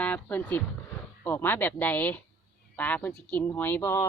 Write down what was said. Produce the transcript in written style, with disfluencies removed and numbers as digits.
เพิ่นสิ ออกมาแบบใด ปลาเพิ่นสิกินหอยบ่